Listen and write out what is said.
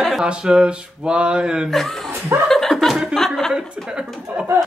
Tasha, Schwa, and you are terrible.